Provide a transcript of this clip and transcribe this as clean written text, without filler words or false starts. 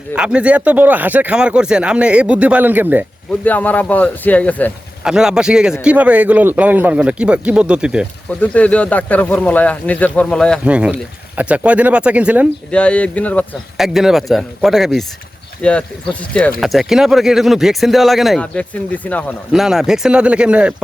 আপনি যে এত বড় হাঁসের খামার করছেন, আপনি এই বুদ্ধি পাইলেন কেমনে? বুদ্ধি আমার আব্বা শিখে গেছে। আপনার আব্বা শিখে গেছে। কিভাবে এগুলো লালন পালন করেন, কি কি পদ্ধতিতে? পদ্ধতি এটা ডাক্তারের ফর্মুলায়া, নিজের ফর্মুলায়া চলি। আচ্ছা, কয়দিনের বাচ্চা কিনছিলেন? এটা একদিনের বাচ্চা। একদিনের বাচ্চা কয় টাকা পিস? ইয়া 25 টাকা পিস। আচ্ছা, কেনার পরে কি এটা কোনো ভ্যাকসিন দেওয়া লাগে নাই? না, ভ্যাকসিন দিছি না এখনো। না না, ভ্যাকসিন না দিলে কেমনে?